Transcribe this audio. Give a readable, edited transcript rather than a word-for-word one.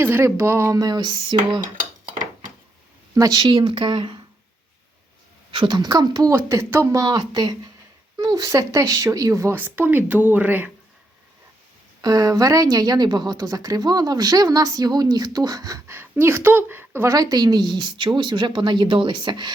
З грибами ось сьо, начинка. Що там, компоти, томати. Ну, все те, що і у вас, помідори. Варення я небагато закривала, вже в нас його ніхто, вважайте, і не їсть, чогось вже понаїдалися.